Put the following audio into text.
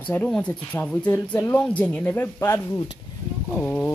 So I don't want her to travel. It's a long journey and a very bad route. Oh.